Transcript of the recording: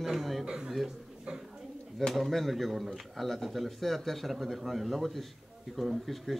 Είναι ένα δεδομένο γεγονός. Αλλά τα τελευταία 4-5 χρόνια, λόγω της οικονομικής κρίσης,